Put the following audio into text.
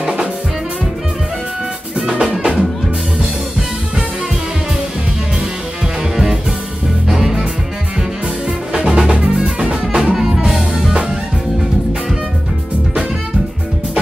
(no speech)